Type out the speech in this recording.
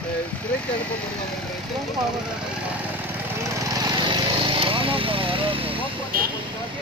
சிறைக்கு அனுப்பப்படுவாங்க என்ற எச்சரிக்கை.